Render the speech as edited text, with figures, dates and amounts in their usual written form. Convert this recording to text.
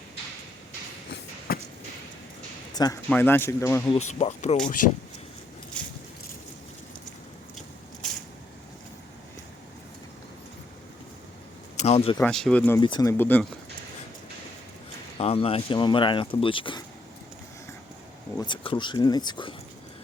Це майданчик для вигулу собак праворуч. А отже краще видно обіцяний будинок. А навіть є меморіальна табличка. Вулиця Крушельницької.